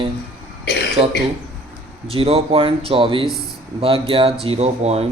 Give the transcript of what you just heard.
ચોથું, 0.24 ભાગ્યા 0.